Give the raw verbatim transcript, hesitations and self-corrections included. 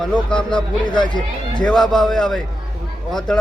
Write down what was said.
મનોકામના પૂરી થાય છે. જેવા ભાવે આવે. વાંદરા.